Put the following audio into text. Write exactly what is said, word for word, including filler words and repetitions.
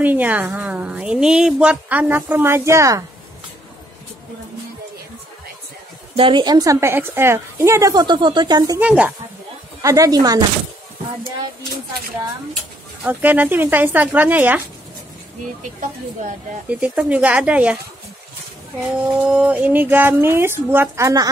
Nah, ini buat anak remaja. Ukurannya dari M sampai X L. Dari M sampai X L. Ini ada foto-foto cantiknya nggak? Ada. Ada di mana? Ada di Instagram. Oke, nanti minta Instagramnya ya. Di TikTok juga ada. Di TikTok juga ada ya. Oh, ini gamis buat anak.